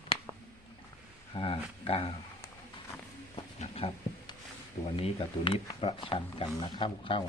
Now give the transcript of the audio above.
59นะครับ ตัวนี้กับตัวนี้ประชันกันนะครับเข้า